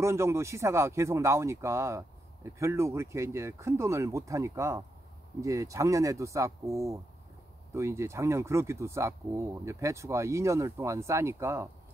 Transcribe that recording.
그런 정도 시세가 계속 나오니까 별로 그렇게 이제 큰 돈을 못 하니까 이제 작년에도 쌌고 또 이제 작년 그렇게도 쌌고 이제 배추가 2년을 동안 싸니까.